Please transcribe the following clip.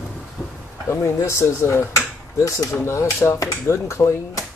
I mean, this is a nice outfit, good and clean.